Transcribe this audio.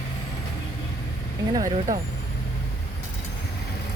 ഇങ്ങനെ വരും കേട്ടോ.